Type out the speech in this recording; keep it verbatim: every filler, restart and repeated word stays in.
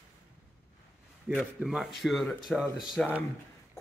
You have to make sure it's all the same.